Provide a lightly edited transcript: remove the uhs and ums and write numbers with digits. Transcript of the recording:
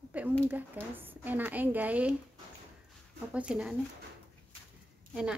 Sampai munggah, guys. Enake gawe apa jenenge? Enak.